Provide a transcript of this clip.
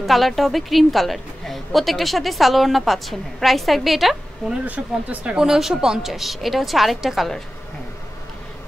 কালারটা হবে cream colour. প্রত্যেকটার সাথে সালোয়ার না পাচ্ছেন। প্রাইস থাকবে এটা 1550 টাকা। 1550। এটা হচ্ছে আরেকটা কালার। হ্যাঁ।